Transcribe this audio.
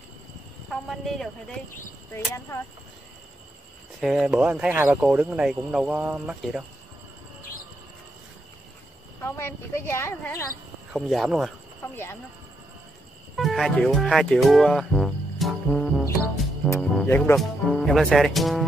Không, anh đi được thì đi, tùy anh thôi. Thì bữa anh thấy hai ba cô đứng ở đây cũng đâu có mắc gì đâu. Không, em chỉ có giá như thế thôi. Không giảm luôn à? Không giảm đâu. 2 triệu, 2 triệu vậy cũng được. Em lên xe đi.